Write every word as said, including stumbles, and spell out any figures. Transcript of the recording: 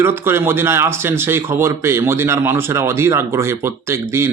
হিজরত করে মদিনায় আসছেন সেই খবর পেয়ে মদিনার মানুষেরা অধীর আগ্রহে প্রত্যেক দিন।